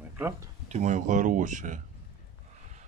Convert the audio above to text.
Правда? Ты моя хорошая.